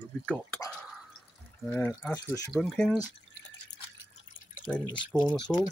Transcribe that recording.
We've got. As for the shubunkins, they didn't spawn at all.